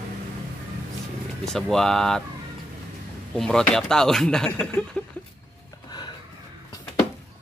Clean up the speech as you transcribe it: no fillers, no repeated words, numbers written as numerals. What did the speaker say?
Bisa buat umroh tiap tahun.